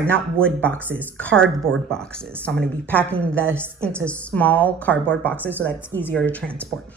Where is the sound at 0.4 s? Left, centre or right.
Centre.